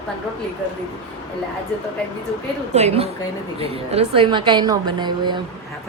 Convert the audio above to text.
રોટલી કરી દીધી, એટલે આજે તો કઈ બીજું કર્યું રસોઈમાં? કઈ નથી કર્યું. રસોઈમાં કઈ ન બનાવ્યું એમ. હા.